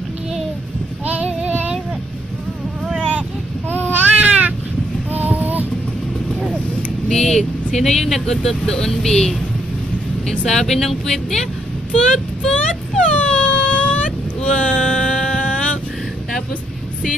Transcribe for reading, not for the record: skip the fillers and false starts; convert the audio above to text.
B, sino yung nag-utot doon, B? Yung sabi ng puwet niya, put, put, put! Wow! Tapos,